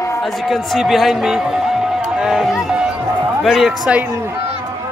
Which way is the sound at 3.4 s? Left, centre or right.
Centre.